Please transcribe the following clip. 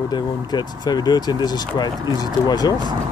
They won't get very dirty, and this is quite easy to wash off.